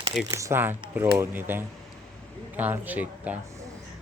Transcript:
Güzel brownie de. Gerçekten.